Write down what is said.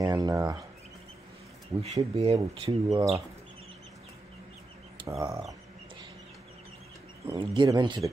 And we should be able to get them into the